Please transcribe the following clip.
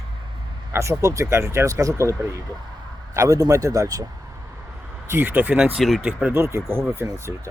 А що хлопці кажуть, я розкажу, коли приїду. А ви думаєте далі. Ті, хто фінансує тих придурків, кого ви фінансуєте?